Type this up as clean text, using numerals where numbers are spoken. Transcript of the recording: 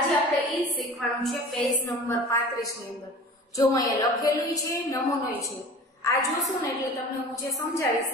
આજે આપણે એ જ શીખવાનું છે પેજ નંબર 35 ની અંદર. જો હું અહીંયા લખેલું છે, નમૂનો છે, આ જોશું ને એટલે તમને હું જે સમજાવીશ.